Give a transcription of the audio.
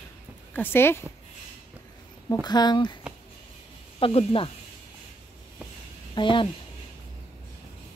Kasi mukhang pagod na. Ayan.